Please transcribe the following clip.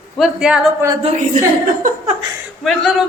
वरती आलो पळत दोघी जण. म्हटलं.